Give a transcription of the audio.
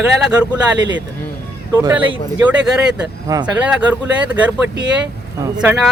सगळ्याला घरकुलं आलेले आहेत. टोटल जेवढे घर आहेत सगळ्याला घरकुल आहेत, घरपट्टी आहे.